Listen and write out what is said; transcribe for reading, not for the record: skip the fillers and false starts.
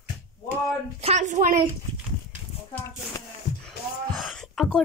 1. Count to 20. I'll count to a minute. 1. I got.